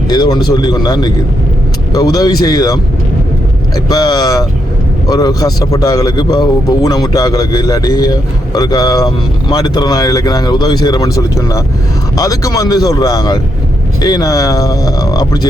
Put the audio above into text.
ஏதோ ஒன்று சொல்லி கொண்டான் இருக்குது. இப்போ உதவி செய்கிறோம். இப்போ ஒரு கஷ்டப்பட்ட ஆட்களுக்கு, இப்போ ஊனமுற்ற ஆட்களுக்கு, இல்லாட்டி ஒரு மாற்றுத்திறனாளிகளுக்கு நாங்கள் உதவி செய்கிறோம்னு சொல்லி சொன்னால் அதுக்கும் வந்து சொல்கிறாங்க, ஏய் நான் அப்படி.